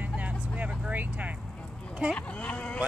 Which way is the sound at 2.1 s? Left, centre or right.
Left.